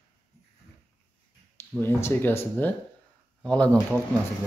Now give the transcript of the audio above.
Bu eng chekkasida g'aladon tortmasi bor.